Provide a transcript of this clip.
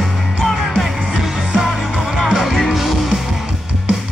Wanna make a supersonic woman out of you.